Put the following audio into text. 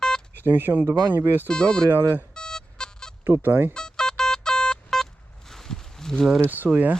72 niby jest tu dobry, ale tutaj źle rysuję.